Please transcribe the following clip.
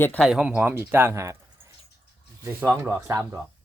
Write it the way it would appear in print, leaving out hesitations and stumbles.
เห็ดไข่หอมๆอีกต่างหาก ได้สองดอกสามดอก